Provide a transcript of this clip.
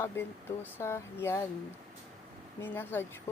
Ventosa, yan. Minassage ko.